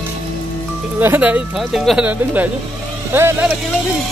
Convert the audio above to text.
Lên đây, thả chân ra đứng đây chứ. Ê, lên đây, lên đi.